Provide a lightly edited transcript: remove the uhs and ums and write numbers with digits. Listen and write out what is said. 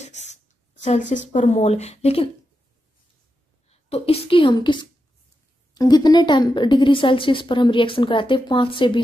Celsius पर मोल। लेकिन तो इसकी हम कितने टाइम डिग्री सेल्सियस पर हम रिएक्शन कराते हैं, 5 से 20।